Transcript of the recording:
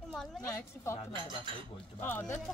نه، اکسی فاطمه. آه، ده.